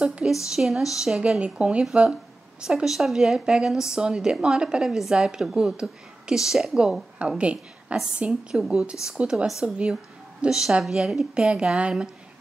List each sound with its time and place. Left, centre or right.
0.0 s a woman's voice: centre
1.4 s a woman's voice: centre
9.5 s a woman's voice: centre